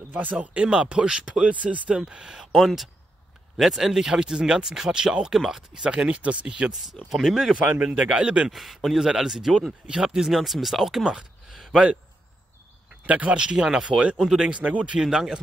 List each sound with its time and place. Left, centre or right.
0.1 s speech: right
2.0 s speech: right
2.5 s speech: centre
5.8 s speech: right
7.2 s speech: centre
7.8 s speech: right
8.5 s a man's voice: centre
13.0 s speech: right
13.4 s speech: centre
14.5 s speech: right
15.0 s speech: centre